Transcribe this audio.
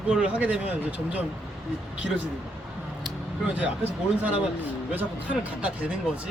그걸 하게 되면 이제 점점 길어지는 거야. 그리고 이제 앞에서 보는 사람은 왜 자꾸 칼을 갖다 대는 거지?